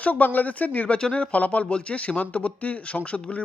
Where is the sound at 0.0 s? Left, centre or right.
Left.